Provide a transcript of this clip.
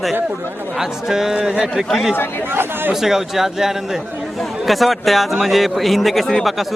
आज हॅट्रिक केली पुसेगावची, आज लय आनंद आहे. कसं वाटतंय आज, म्हणजे हिंद केसरी बकासूर?